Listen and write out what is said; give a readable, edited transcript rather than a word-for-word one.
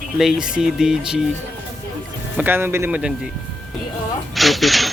Lazy DG. Magkano ang bili mo dyan, G? 250.